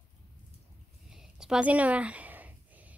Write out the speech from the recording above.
It's buzzing around.